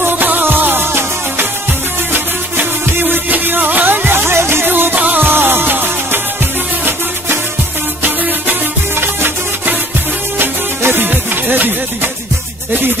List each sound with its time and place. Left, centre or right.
0.0 s music: right
9.0 s music: right